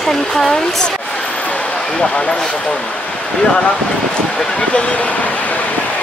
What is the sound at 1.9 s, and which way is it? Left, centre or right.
Speech, centre.